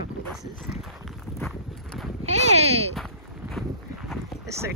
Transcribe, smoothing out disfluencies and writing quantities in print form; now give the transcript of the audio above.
How cool this is. Hey! This is our